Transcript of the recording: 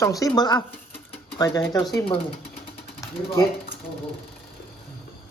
ต้องซิมเบิ่ง เอ้า ข้อยจะให้เจ้าซิมเบิ่ง เก็บ